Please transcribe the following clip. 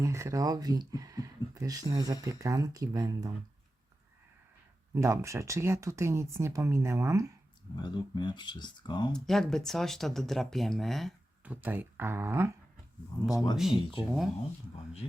Niech robi. Pyszne zapiekanki będą. Dobrze, czy ja tutaj nic nie pominęłam? Według mnie wszystko. Jakby coś, to dodrapiemy. Tutaj A. Bonus ładnie idzie. Bonusiku. No, bądź.